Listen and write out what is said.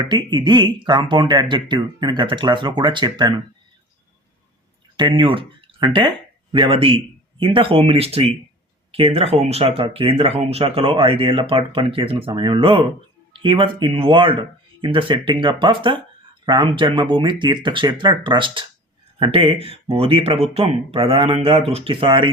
కాబట్టి ఇది compound adjective, నేను గత క్లాస్లో కూడా చెప్పాను. టెన్యూర్ అంటే వ్యవధి. In the home ministry, కేంద్ర హోంశాఖ. కేంద్ర హోంశాఖలో 5 ఏళ్ల పాటు పనిచేసిన సమయంలో he was involved in the setting up of the Ram Janmabhoomi Teerth Kshetra Trust. అంటే మోదీ ప్రభుత్వం ప్రధానంగా దృష్టి.